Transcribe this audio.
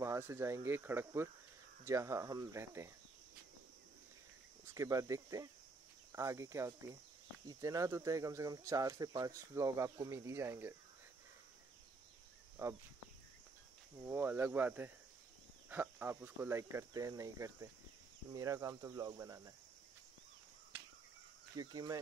वहाँ से जाएंगे खड़गपुर जहाँ हम रहते हैं। उसके बाद देखते हैं आगे क्या होती है। इतना तो तय कम से कम 4 से 5 व्लॉग आपको मिल ही जाएंगे। अब वो अलग बात है आप उसको लाइक करते हैं नहीं करते, मेरा काम तो व्लॉग बनाना है, क्योंकि मैं।